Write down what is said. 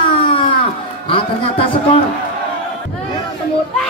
Ternyata skor.